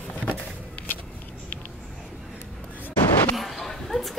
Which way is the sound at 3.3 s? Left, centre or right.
Centre.